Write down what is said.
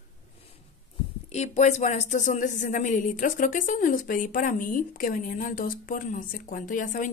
Y pues bueno, estos son de 60 mililitros. Creo que estos me los pedí para mí, que venían al 2 por no sé cuánto. Ya saben.